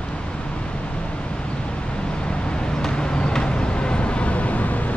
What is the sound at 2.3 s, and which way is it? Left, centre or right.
Vehicle, left.